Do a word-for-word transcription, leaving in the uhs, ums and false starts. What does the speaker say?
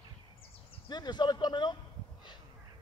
Tim, je suis avec toi maintenant.